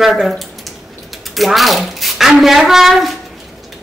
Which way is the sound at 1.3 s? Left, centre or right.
Centre.